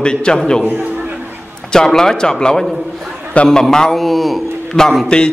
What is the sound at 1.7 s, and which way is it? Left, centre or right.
A man's voice, centre.